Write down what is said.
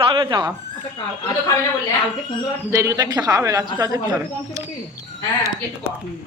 গেছে আমার। দেরিতে খাওয়া হয়ে গেছে, তাতে কি হবে? হ্যাঁ, একটু কম।